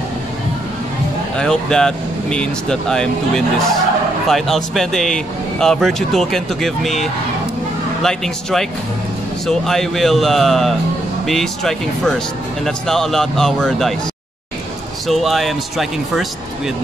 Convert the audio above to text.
I hope that means that I am to win this fight. I'll spend a virtue token to give me lightning strike. So I will be striking first, and let's now allot our dice. So I am striking first with